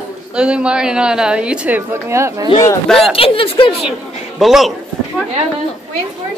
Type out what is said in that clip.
Lulu Martin on YouTube. Look me up, man. Yeah, link in the description. Below. Yeah, man.